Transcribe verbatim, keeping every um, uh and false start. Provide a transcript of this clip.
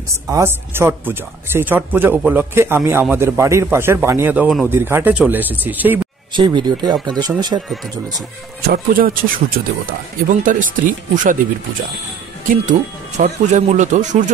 আজ ছট পূজা। সেই ছট পূজা উপলক্ষে আমি আমাদের বাড়ির পাশের বানিয়াদহ নদীর ঘাটে চলে এসেছি। সেই সেই ভিডিওটি আপনাদের সঙ্গে শেয়ার করতে চলেছি। ছট পূজা হচ্ছে সূর্য দেবতা এবং তার স্ত্রী উষা দেবীর পূজা। কিন্তু ছট পূজায় মূলত সূর্য।